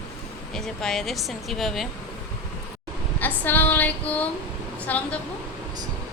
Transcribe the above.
এই যে পায়ে দেখছেন কিভাবে। আসসালামু আলাইকুম। সালাম দাবু।